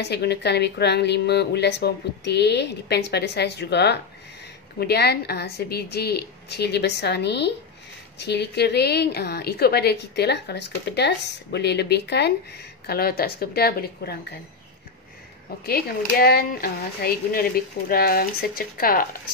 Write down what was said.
Saya gunakan lebih kurang 5 ulas bawang putih, depends pada saiz juga. Kemudian sebiji cili besar ni, cili kering, ikut pada kita lah. Kalau suka pedas boleh lebihkan, kalau tak suka pedas boleh kurangkan. Okey, kemudian saya guna lebih kurang secekak.